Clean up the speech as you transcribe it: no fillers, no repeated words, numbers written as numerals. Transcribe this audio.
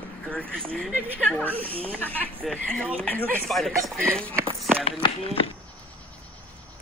13, 14, 15, 16, 17.